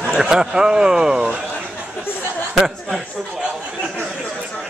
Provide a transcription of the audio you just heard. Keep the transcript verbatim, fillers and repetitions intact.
Oh. That's my purple elephant.